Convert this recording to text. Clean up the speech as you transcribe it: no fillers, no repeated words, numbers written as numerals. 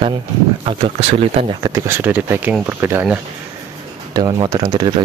Agak kesulitan ya ketika sudah di packing perbedaannya dengan motor yang tidak di packing.